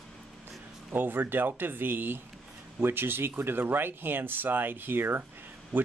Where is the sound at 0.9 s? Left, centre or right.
Right.